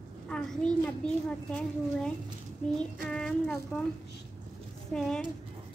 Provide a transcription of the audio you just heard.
आखिरी नबी होते हुए भी आम लोगों से।